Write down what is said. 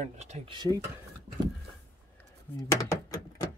Just take shape. Maybe.